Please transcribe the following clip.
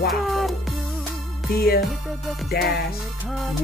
Waffles. Via dash.